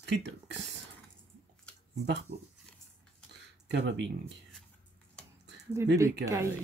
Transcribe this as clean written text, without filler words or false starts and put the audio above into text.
Tritox. Barbeau. Carabing. Bébécaille.